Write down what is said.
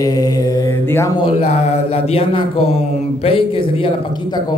Digamos, la Diana con Pei, que sería la Paquita con